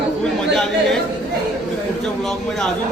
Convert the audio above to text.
फुल मजा आलेली आहे. पुढच्या ब्लॉगमध्ये अजून.